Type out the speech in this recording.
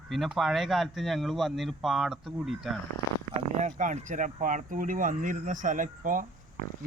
പിന്നെ പഴയ കാലത്ത് ഞങ്ങൾ വന്നിട്ട് പാടത്ത് കൂടിയിട്ടാണ്. അത് ഞാൻ കാണിച്ചു തരാം. പാടത്ത് കൂടി വന്നിരുന്ന സ്ഥലം ഇപ്പോൾ.